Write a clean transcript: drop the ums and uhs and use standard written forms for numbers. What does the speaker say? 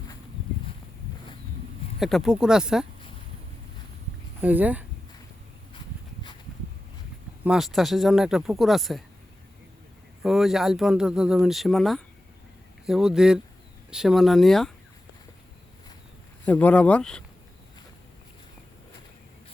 একটা পুকুর আছে, এই যে মাছ চাষের জন্য একটা পুকুর আছে। ওই যে আলপন্ত জমির সীমানা, ওদের সীমানা নিয়ে বরাবর।